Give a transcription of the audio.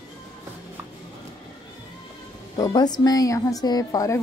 तो बस मैं यहाँ से फ़ारिग।